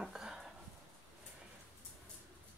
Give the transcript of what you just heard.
Так.